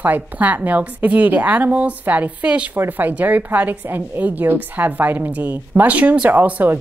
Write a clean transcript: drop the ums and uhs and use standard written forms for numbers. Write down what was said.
Plant milks. If you eat animals, fatty fish, fortified dairy products, and egg yolks have vitamin D. Mushrooms are also a